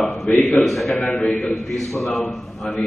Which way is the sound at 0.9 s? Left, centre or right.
Left.